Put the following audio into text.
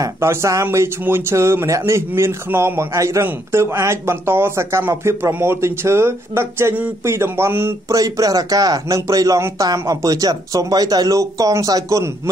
ដោយសារមេឈ្មួញឈើម្នាក់នេះមានខ្នងបង្អែករឹង ទើបអាចបន្តសកម្មភាពប្រមូលទិញឈើដឹកចេញពីតំបន់ព្រៃព្រះរកានិងព្រៃឡង់តាមអំពើចិត្ត។ សូម្បីតែលោកកងសាយគុណ